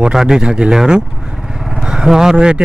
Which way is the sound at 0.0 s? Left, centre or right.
Centre.